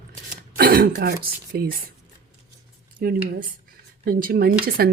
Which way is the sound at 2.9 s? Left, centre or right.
Right.